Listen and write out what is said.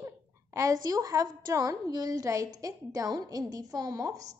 As you have drawn, you will write it down in the form of